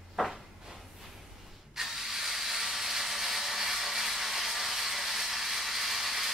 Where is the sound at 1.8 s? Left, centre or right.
Centre.